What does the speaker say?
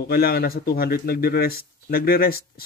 Kailangan nasa 200, nagre-rest.